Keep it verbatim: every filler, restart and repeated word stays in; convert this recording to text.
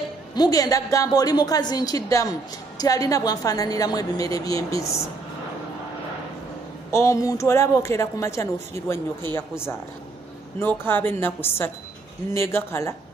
Mugenda kugamba oli mukazi, nkiddamu nti alina bwanfaananiramu ebimere by'embizzi. Omuntu olaba okeera ku makya n'ofiirwa nnyoko eyakuzaala, n'okaaba ennaku ssatu ne gakala.